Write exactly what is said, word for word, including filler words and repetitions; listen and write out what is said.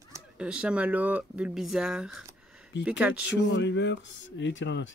Chamallow, Bulbizarre, Pikachu, Pikachu. En reverse et Tyranocif.